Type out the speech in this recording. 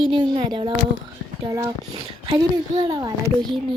นึงอ่ะเดี๋ยวเราใครที่เป็นเพื่อนเราอ่ะเราดูคลิปนี้